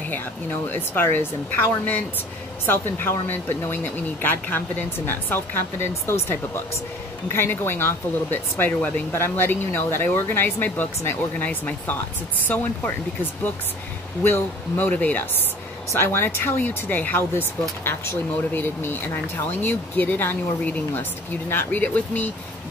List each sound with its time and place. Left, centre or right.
0.1 s speech: left
14.2 s speech: left